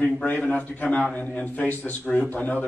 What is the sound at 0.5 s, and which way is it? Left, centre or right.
A man's voice, left.